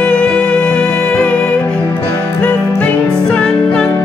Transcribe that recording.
The things are not.